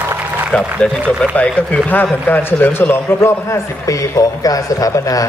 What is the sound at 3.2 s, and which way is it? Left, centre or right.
A man's voice, left.